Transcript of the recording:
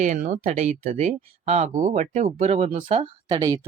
ತಡೆಯುತ್ತದೆ ಹಾಗೂ ಹೊಟ್ಟೆ ಉಬ್ಬರವನ್ನು ಸಹ ತಡೆಯುತ್ತದೆ.